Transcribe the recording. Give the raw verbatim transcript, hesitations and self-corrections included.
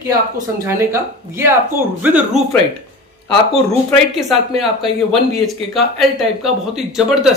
किया आपको समझाने का। ये आपको with roof right, आपको रूफ राइट के साथ में आपका ये one B H के का एल टाइप का बहुत ही जबरदस्त।